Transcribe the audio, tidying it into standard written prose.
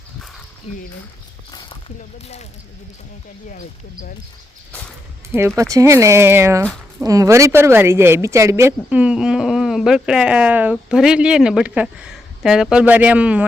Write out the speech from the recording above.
એ kilo બદલાવે એટલે બધી કાંઈ ચાલી આવે પરબાર. એ પછી હે ને વરી પરબારી જાય બિચારી, બે બકડા ભરી લે ને બટકા ત્યારે પરબારી આમ.